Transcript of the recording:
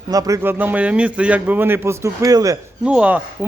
Наприклад, на моє місце, як би вони поступили. Ну а у